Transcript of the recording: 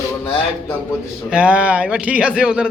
না, একদম 2500। হ্যাঁ, এবার ঠিক আছে বন্ধুরা।